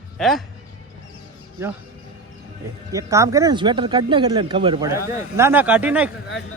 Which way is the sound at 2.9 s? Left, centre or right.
Centre.